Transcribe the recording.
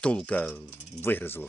Втулка вигризла.